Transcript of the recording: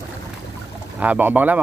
Abang-abang lamang.